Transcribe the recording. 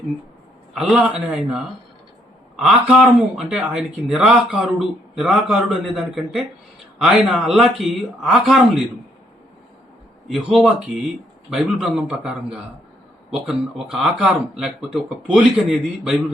అల్లా అనే ఆయన ఆకారము అంటే ఆయనకి నిరాకారుడు అనే దానికంటే ఆయన అల్లాకి ఆకారం లేదు. యెహోవాకి బైబిల్ గ్రంథం ప్రకారంగా ఒక ఆకారం లేకపోతే ఒక పోలిక అనేది బైబిల్.